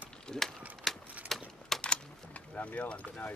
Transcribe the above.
Did it? I'm yelling, but now.